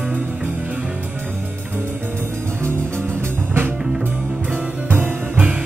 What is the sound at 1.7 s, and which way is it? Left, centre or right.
Music, right.